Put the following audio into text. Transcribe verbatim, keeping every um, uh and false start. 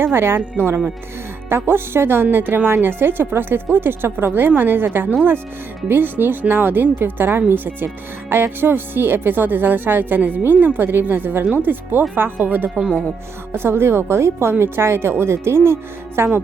Варіант норми. Також щодо нетримання сечі, прослідкуйте, щоб проблема не затягнулась більш ніж на один-півтора місяці. А якщо всі епізоди залишаються незмінним, потрібно звернутися по фахову допомогу, особливо коли помічаєте у дитини.